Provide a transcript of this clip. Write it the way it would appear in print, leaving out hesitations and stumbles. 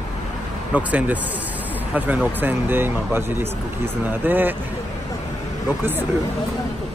6戦です。初めの6戦で今バジリスク絆で6スルー。